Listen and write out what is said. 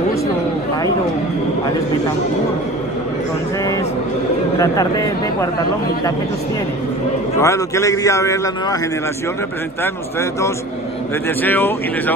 Lucio, Jairo, Alex Betancourt. Entonces, tratar de guardar la humildad que ellos tienen. Bueno, qué alegría ver la nueva generación representada en ustedes dos. Les deseo y les